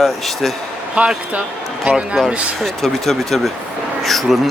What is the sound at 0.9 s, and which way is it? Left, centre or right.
A man's voice, right.